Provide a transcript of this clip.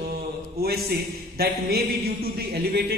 OSA that may be due to the elevated